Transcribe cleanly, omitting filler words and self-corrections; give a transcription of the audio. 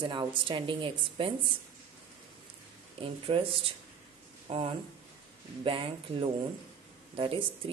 An outstanding expense, interest on bank loan, that is